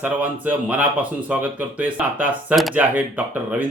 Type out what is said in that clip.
सर्वांचं मनापासून स्वागत करतोय. आता सज्ज आहे डॉक्टर रवींद्र.